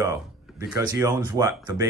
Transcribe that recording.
Because he owns what? The